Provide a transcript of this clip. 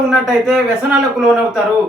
ఉన్నట్టయితే వ్యసనాలకు లోనవుతారు.